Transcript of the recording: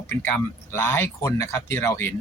เป็นกรรมหลายคนนะครับที่เราเห็น